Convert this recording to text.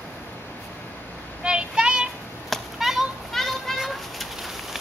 Ready, tire. Saddle, saddle, saddle.